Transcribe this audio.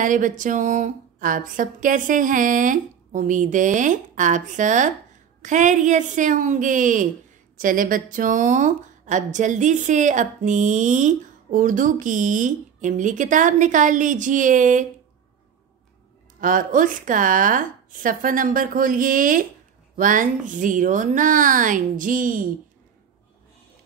प्यारे बच्चों, आप सब कैसे हैं? उम्मीद है आप सब खैरियत से होंगे। चले बच्चों, अब जल्दी से अपनी उर्दू की इमली किताब निकाल लीजिए और उसका सफ़ा नंबर खोलिए 109 जी।